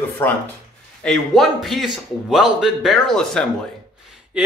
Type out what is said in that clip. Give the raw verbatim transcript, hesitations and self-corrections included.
The front. A one-piece welded barrel assembly.